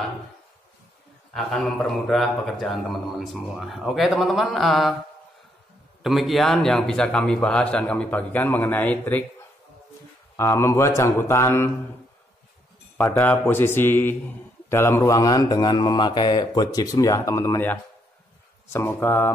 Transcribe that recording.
Akan mempermudah pekerjaan teman-teman semua. Oke teman-teman, demikian yang bisa kami bahas dan kami bagikan mengenai trik membuat jangkutan pada posisi dalam ruangan dengan memakai board gypsum ya teman-teman ya. Semoga